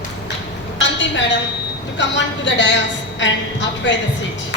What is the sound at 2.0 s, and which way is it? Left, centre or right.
Speech, left.